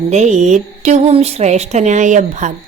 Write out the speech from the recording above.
ഏറ്റവും ശ്രേഷ്ഠനായ.